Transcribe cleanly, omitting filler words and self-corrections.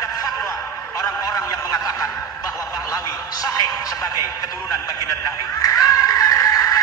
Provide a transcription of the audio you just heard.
Fatwa orang-orang yang mengatakan bahwa Ba'alawi sahih sebagai keturunan baginda Nabi.